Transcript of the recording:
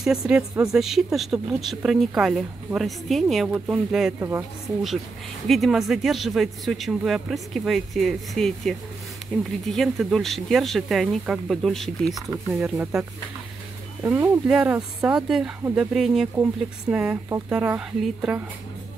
Все средства защиты, чтобы лучше проникали в растения. Вот он для этого служит. Видимо, задерживает все, чем вы опрыскиваете, все эти ингредиенты дольше держит, и они как бы дольше действуют, наверное, так. Ну, для рассады удобрение комплексное, 1,5 литра.